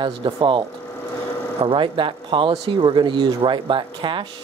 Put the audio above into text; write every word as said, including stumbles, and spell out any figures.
As default. A write back policy, we're going to use write back cache.